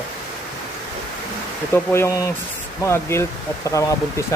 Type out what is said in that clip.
Ito po yung mga gilt at saka mga buntis.